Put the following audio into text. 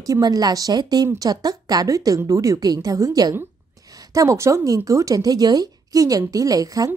Chí Minh là sẽ tiêm cho tất cả đối tượng đủ điều kiện theo hướng dẫn. Theo một số nghiên cứu trên thế giới, ghi nhận tỷ lệ kháng.